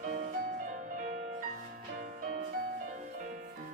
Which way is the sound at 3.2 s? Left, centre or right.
Right.